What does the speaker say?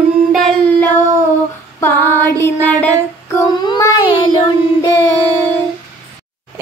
ഉണ്ടല്ലോ, പാടി നടക്കും മയലുണ്ട്.